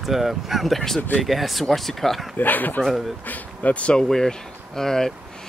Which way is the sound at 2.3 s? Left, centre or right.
Left.